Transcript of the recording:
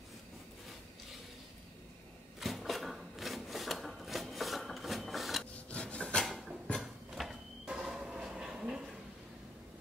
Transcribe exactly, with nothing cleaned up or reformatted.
(no speech)